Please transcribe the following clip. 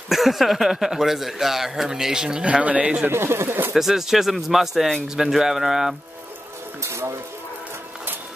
What is it? Hermination? Hermination. This is Chisholm's Mustang. He's been driving around.